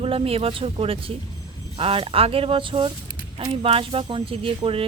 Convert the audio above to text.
এগুলো আমি এবছর করেছি, আর আগের বছর আমি বাঁশ বা কঞ্চি দিয়ে করে।